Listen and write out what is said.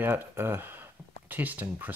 Out a testing